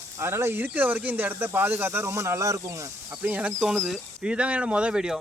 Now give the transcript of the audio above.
அதனால் இருக்கிற வரைக்கும் இந்த இடத்த பாதுகாத்தா ரொம்ப நல்லா இருக்குங்க அப்படின்னு எனக்கு தோணுது. இதுதாங்க என்னோட மொதல் வீடியோ.